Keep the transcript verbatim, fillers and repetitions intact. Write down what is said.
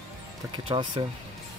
Takie czasy.